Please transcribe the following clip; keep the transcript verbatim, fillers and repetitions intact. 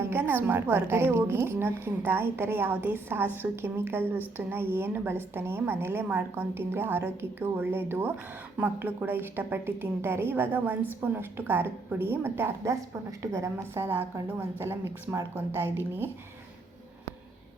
ಈಗ ನಾವು ಹೊರಗಡೆ ಹೋಗಿ ತಿನ್ನೋದಕ್ಕಿಂತ ಈ ಥರ ಯಾವುದೇ ಸಾಸು, ಕೆಮಿಕಲ್ ವಸ್ತುನ ಏನು ಬಳಸ್ತಾನೆ ಮನೇಲೇ ಮಾಡ್ಕೊಂಡು ತಿಂದರೆ ಆರೋಗ್ಯಕ್ಕೂ ಒಳ್ಳೆಯದು, ಮಕ್ಕಳು ಕೂಡ ಇಷ್ಟಪಟ್ಟು ತಿಂತಾರೆ. ಇವಾಗ ಒಂದು ಸ್ಪೂನಷ್ಟು ಖಾರದ ಪುಡಿ ಮತ್ತು ಅರ್ಧ ಸ್ಪೂನಷ್ಟು ಗರಂ ಮಸಾಲ ಹಾಕೊಂಡು ಒಂದು ಸಲ ಮಿಕ್ಸ್ ಮಾಡ್ಕೊತಾ ಇದ್ದೀನಿ.